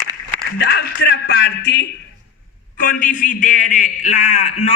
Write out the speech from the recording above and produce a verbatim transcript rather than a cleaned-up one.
D'altra parte, condividere la